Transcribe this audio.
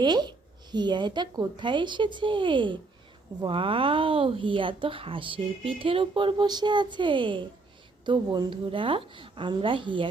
হিয়া এটা কোথায় এসেছে? ওয়াও, হিয়া তো হাঁসের পিঠের ওপর বসে আছে। তো বন্ধুরা, আমরা হিয়া।